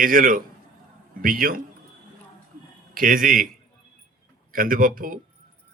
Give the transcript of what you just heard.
కేజీలు బియ్యం, కేజీ కందిపప్పు.